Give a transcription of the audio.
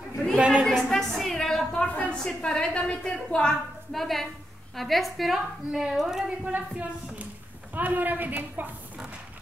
Prima de stasera la porta al separé da meter qua. Va ben. Adès però l'è ora de colazion. Alora vedem qua.